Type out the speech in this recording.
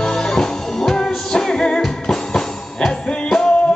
Worship.